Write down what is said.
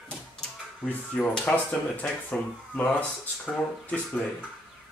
With your custom Attack from Mars score display.